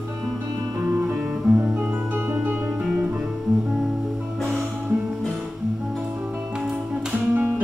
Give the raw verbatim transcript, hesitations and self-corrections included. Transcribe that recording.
(no speech)